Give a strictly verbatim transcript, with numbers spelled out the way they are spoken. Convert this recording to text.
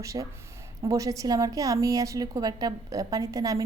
বসে বসেছিলাম আর কি। আমি আসলে খুব একটা পানিতে নামি।